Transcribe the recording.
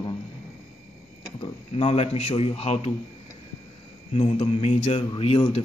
Okay, now let me show you how to know the major real